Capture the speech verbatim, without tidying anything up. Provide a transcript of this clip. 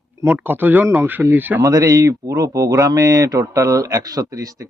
মোট কতজন অংশ নিয়েছে? আমাদের এই পুরো প্রোগ্রামে টোটাল একশো তিরিশ থেকে।